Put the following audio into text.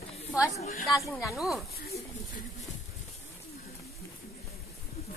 First Darjeeling जानु।